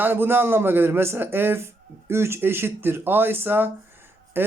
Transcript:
Yani bu ne anlama gelir? Mesela F3 eşittir A ise.